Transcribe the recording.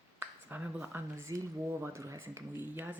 З вами була Анна зі Львова, дорогесенькі мої. Я.